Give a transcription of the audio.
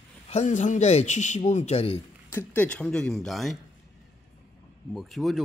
한 상자에 75mm짜리 특대 참조기입니다. 뭐 기본적으로.